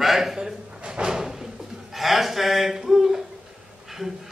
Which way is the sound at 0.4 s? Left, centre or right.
Centre.